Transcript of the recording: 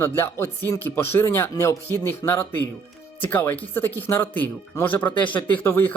Для оцінки поширення необхідних наративів. Цікаво, яких це таких наративів? Може, про те, що ті, хто виїхав